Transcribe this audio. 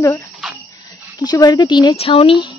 কিছু বাড়িতে টিনের ছাউনি।